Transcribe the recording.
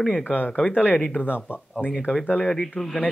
நீங்கள் கவிதாலய எடிட்டர் தான் அப்பா. நீங்கள் கவிதாலய எடிட்டர்.